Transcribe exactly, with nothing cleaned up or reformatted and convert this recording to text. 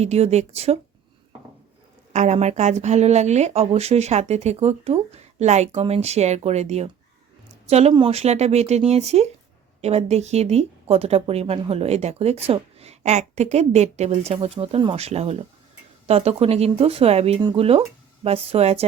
Video দেখছো। আর আমার কাজ ভালো লাগলে অবশ্যই সাথে থেকেও একটু like, comment, share করে দিও। চলো, মশলাটা বেটে নিয়েছি, এবার দেখিয়ে দিই কতটা পরিমাণ হলো। এই দেখো, দেখছো, এক থেকে দেড় টেবিল চামচ মতন মশলা হলো। ততক্ষণে কিন্তু সয়াবিনগুলো বা সয়া।